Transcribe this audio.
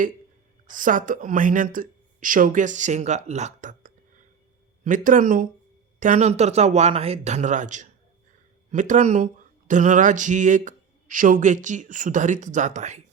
7 महिन्यांत शेवग्या शेंगा लागतात. मित्रांनो, त्यानंतरचा वाण आहे धनराज. मित्रांनो, धनराज ही एक शेवग्याची सुधारित जात आहे.